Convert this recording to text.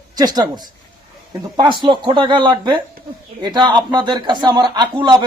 চেষ্টা করছে, কিন্তু 5 লক্ষ টাকা লাগবে। এটা আপনাদের কাছে আমার আকুল।